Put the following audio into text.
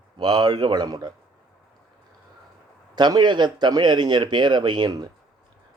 வாழ்க வளமுடன். தமிழக தமிழறிஞர் பேரவையின்